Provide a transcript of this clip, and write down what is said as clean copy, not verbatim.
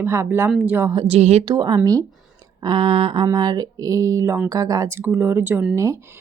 ভাবলাম যেহেতু আমি আমার এই লঙ্কা গাছগুলোর জন্যে।